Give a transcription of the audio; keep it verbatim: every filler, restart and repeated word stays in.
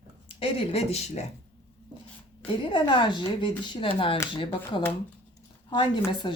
Eril ve dişile. Eril enerji ve dişil enerji, bakalım hangi mesaj